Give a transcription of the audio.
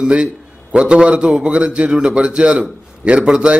కొత్త వారితో ఉపకరించేటువంటి పరిచయాలు ఏర్పడతాయి.